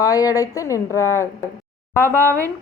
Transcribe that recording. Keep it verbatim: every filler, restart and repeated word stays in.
வாயடைத்து நின்றார். பாபாவின்.